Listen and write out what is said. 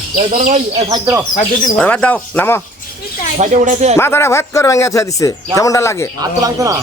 এবার দাও, নামো। মাথাটা ভাত করে ভেঙে থুয়ে দিছে, কেমনটা লাগে? আর তো লাগতো না।